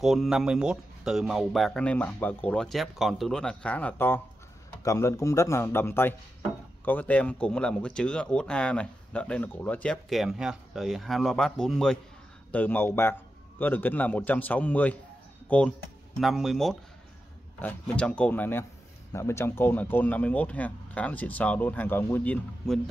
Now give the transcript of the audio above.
Côn 51 từ màu bạc anh em ạ, và cổ loa chép còn tương đối là khá là to, cầm lên cũng rất là đầm tay. Có cái tem cùng là một cái chữ USA này. Đó, đây là cổ loa chép kèn ha. Rồi hai loa bass 40 từ màu bạc, có đường kính là 160, côn 51. Đây, bên trong côn này anh em. Đó, bên trong côn là côn 51 ha, khá là xịn sò luôn, hàng còn nguyên zin, nguyên.